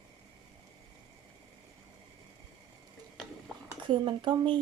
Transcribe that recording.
คือมันก็ไม่